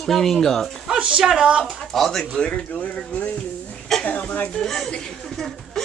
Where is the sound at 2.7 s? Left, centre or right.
Left.